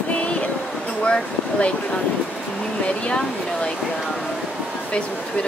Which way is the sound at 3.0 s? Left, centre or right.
Centre.